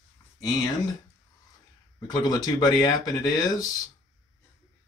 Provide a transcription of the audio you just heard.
And we click on the TubeBuddy app and it is.